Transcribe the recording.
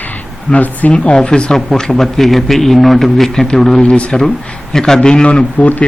Nursing officer పోస్టుల భర్తీకి అయితే ఈ నోటిఫికేషన్ అయితే విడుదల చేశారు. ఇక దీనిలోని పూర్తి